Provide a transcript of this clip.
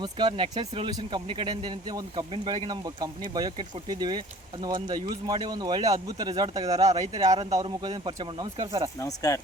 ನಮಸ್ಕಾರ, nexus revolution company ಕಡೆಯಿಂದ ಏನಂತ ಒಂದು ಕಬ್ಬಿನ ಬೆಳೆಗೆ ನಮ್ಮ ಕಂಪ್ನಿ ಬಯೋಕಿಟ್ ಕೊಟ್ಟಿದ್ದೀವಿ. ಅದನ್ನ ಒಂದು ಯೂಸ್ ಮಾಡಿ ಒಂದು ಒಳ್ಳೆ ಅದ್ಭುತ ರಿಸಲ್ಟ್ ತೆಗೆದಾರ. ರೈತರು ಯಾರಂತ ಅವ್ರ ಮುಖದಿಂದ ಪರಿಚಯ ಮಾಡಿ. ನಮಸ್ಕಾರ ಸರ್. ನಮಸ್ಕಾರ.